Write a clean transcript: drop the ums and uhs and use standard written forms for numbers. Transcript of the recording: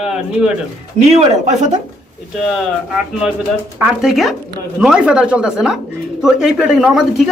New adult. New adult. কয় feather? এটা 8-9 feather. 8 থেকে 9 ফেদার চলতেছে না? তো এই পেয়ারটা কি নর্মালি ঠিক?